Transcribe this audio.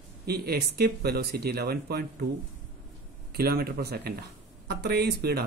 ഈ escape velocity 11.2 kilometre per സെക്കൻഡാണ്. അത്രയും സ്പീഡാണ്.